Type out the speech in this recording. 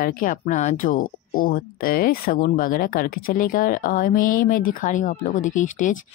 करके अपना जो वो होता है शगुन वगैरह करके चले गए। और मैं दिखा रही हूँ आप लोगों को, देखिए स्टेज।